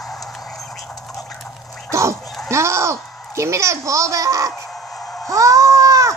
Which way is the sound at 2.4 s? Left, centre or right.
Right.